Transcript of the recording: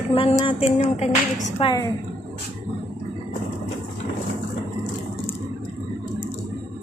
Tikman natin yung kanyang expire.